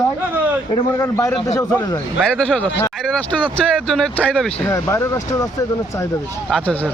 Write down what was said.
এটা মনে করেন বাইরের দেশেও চলে যায়। বাইরের দেশেও যাচ্ছে, বাইরের রাষ্ট্রে যাচ্ছে, এর জন্য এর চাহিদা বেশি। হ্যাঁ, বাইরের রাষ্ট্রে যাচ্ছে, এই জন্য চাহিদা বেশি। আচ্ছা আচ্ছা।